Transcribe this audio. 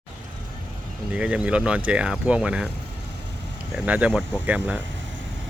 วันนี้ก็ยังมีรถนอน JR พ่วงมานะฮะ แต่น่าจะหมดโปรแกรมแล้ว